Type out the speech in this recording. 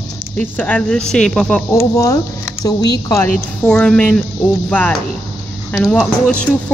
It's at the shape of an oval, so we call it foramen ovale. And what goes through